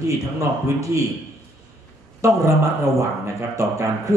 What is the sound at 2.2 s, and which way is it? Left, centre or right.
Speech, right.